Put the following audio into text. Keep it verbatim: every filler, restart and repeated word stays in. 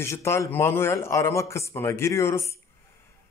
Dijital manuel arama kısmına giriyoruz.